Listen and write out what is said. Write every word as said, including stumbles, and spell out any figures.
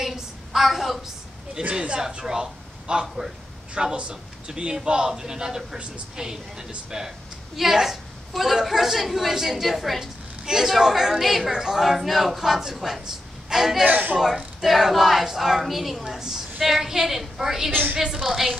Dreams, our hopes. It is, after all, awkward, troublesome, to be involved in another person's pain and despair. Yet, for the person who is indifferent, his or her neighbors are of no consequence, and therefore their lives are meaningless. Their hidden or even visible anguish.